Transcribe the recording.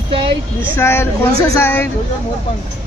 This side, कौन से side?